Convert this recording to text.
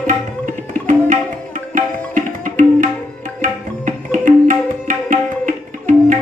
(no speech)